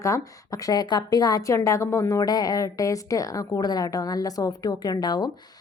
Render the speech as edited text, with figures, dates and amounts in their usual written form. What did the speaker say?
പക്ഷേ കപ്പി കാച്ചി ഉണ്ടാക്കുമ്പോൾ ഒന്നുകൂടെ ടേസ്റ്റ് കൂടുതലാണ് കേട്ടോ, നല്ല സോഫ്റ്റും ഒക്കെ ഉണ്ടാവും.